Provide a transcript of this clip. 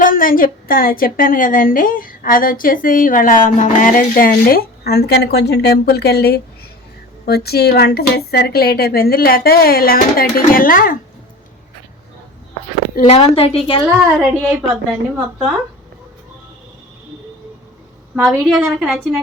ఉందని చెప్పాను కదండి. అది వచ్చేసి ఇవాళ మా మ్యారేజ్ డే అండి. అందుకని కొంచెం టెంపుల్కి వెళ్ళి వచ్చి వంట చేసేసరికి లేట్ అయిపోయింది. లేకపోతే 11:30 కల్లా రెడీ అయిపోద్దండి మొత్తం. మా వీడియో కనుక నచ్చిన.